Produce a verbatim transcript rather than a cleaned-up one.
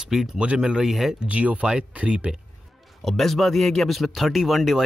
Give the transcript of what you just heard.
Speed मुझे मिल रही है जियो फाई थ्री पे। और बेस्ट बात यह है कि आप इसमें thirty one device.